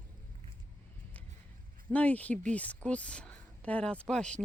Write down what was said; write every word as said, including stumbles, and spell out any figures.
No i hibiskus teraz właśnie.